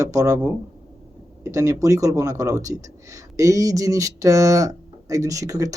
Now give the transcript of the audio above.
পড়াবো এটা নিয়ে পরিকল্পনা করা উচিত। এই জিনিসটা একজন শিক্ষকের।